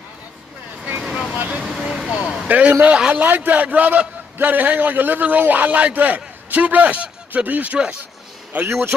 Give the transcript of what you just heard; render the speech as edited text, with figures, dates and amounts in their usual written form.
Hanging on my living room wall. Amen. I like that, brother. Got it hanging on your living room wall. I like that. Too blessed to be stressed. Are you a